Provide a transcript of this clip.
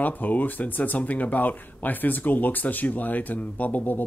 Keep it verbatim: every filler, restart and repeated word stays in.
On a post and said something about my physical looks that she liked and blah, blah, blah, blah.